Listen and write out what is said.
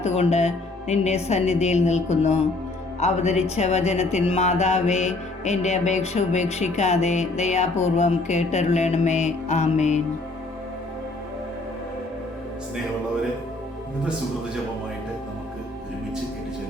കൊണ്ട് നിന്റെ സന്നിധിയിൽ നിൽക്കുന്നു. അവതരിച്ച വചനത്തിൻ മാതാവേ, എന്റെ അപേക്ഷ ഉപേക്ഷിക്കാതെ ദയാപൂർവം കേട്ടരുളണമേ. ആമേൻ. സ്നേഹമുള്ളവരെ, ഇന്നത്തെ സുകൃത ജപമായിട്ട് നമുക്ക് ഒരുമിച്ച്.